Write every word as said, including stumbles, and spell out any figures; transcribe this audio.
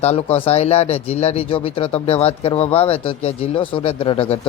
તાલુકો સાયલા અને જિલ્લાની જો મિત્રો તમને વાત કરવામાં આવે તો ત્યાં જિલ્લો સુરેન્દ્રનગર. તો.